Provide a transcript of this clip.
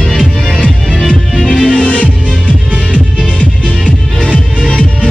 (no speech)